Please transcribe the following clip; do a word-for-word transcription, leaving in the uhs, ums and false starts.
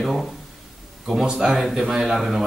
¿Cómo está el tema de la renovación?